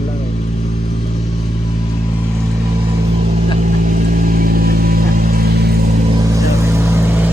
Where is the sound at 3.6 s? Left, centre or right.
Right.